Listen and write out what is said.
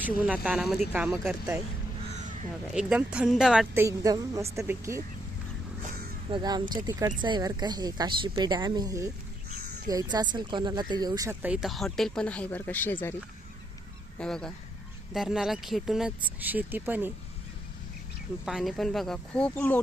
उन्हातानामध्ये कामं करताय. बघा, एकदम थंड वाटतं, एकदम मस्तपैकी. बघा, आमच्या तिकडचं आहे बरं का हे काशिपे डॅम आहे. हे यायचं असेल कोणाला तर येऊ शकता. इथं हॉटेल पण आहे बरं का शेजारी. हे बघा, धरणाला खेटूनच शेती पण आहे. पाणी पण बघा खूप मोठं.